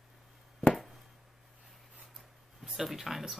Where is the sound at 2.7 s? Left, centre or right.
Centre.